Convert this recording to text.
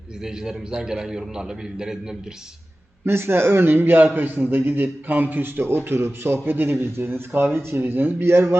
İzleyicilerimizden gelen yorumlarla bilgiler edinebiliriz. Mesela örneğin bir arkadaşınızla gidip kampüste oturup sohbet edebileceğiniz, kahve içebileceğiniz bir yer var.